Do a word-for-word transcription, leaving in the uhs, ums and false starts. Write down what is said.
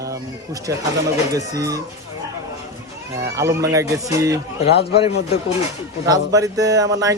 কুষ্টিয়া খাজানগর গেছি, আহ, আলমডাঙ্গায় গেছি। রাজবাড়ির মধ্যে কোন কোথাও? রাজবাড়িতে আমার নাইন।